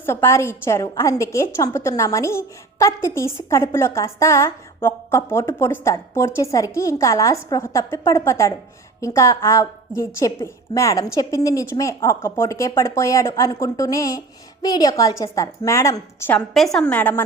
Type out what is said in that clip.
సుపారీ ఇచ్చారు, అందుకే చంపుతున్నామని కత్తి తీసి కడుపులో కాస్త ఒక్క పోటు పొడుస్తాడు. పొడిచేసరికి ఇంకా అలా స్పృహ తప్పి పడిపోతాడు. ఇంకా చెప్పి మేడం చెప్పింది నిజమే, ఒక్క పోటుకే పడిపోయాడు అనుకుంటూనే వీడియో కాల్ చేస్తారు. Madam చంపేశాం madam.